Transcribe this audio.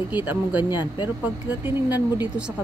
Makikita mo ganyan. Pero pag tiningnan mo dito sa